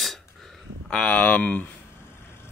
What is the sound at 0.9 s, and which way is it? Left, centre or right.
Speech, centre.